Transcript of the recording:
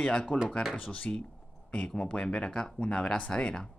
Voy a colocar, eso sí, como pueden ver acá, una abrazadera.